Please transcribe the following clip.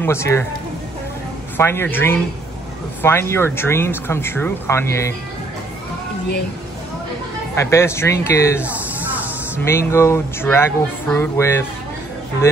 Was here. Find your dreams come true, Kanye. Yeah. My best drink is mango dragon fruit with